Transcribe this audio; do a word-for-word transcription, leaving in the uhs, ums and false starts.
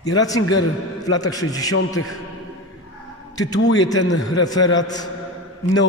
I Ratzinger w latach sześćdziesiątych tytułuje ten referat.